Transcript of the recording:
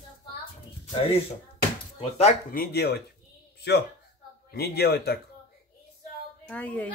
Ариша, вот так не делать. Все, не делать так. Ай-яй.